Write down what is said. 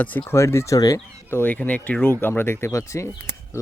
আছি খয়েরদির চরে। তো এখানে একটি রোগ আমরা দেখতে পাচ্ছি।